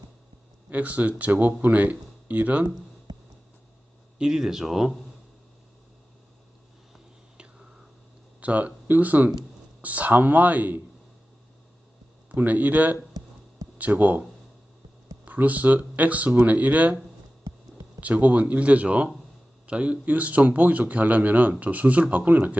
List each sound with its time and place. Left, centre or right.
0.7 s speech: right
3.1 s a sound: right
4.2 s speech: centre
8.4 s speech: right
12.3 s speech: right
15.2 s speech: right
18.0 s speech: right